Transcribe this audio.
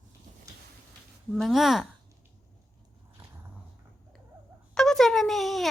맹망아. 아구 잘하네.